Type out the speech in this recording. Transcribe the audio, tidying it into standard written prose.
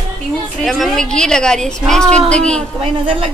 और मम्मी घी लगा रही है इसमें, शुद्ध घी। तुम्हारी नजर लग।